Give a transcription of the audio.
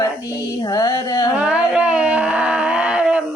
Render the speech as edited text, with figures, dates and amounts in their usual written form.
Parvati Har Har Har.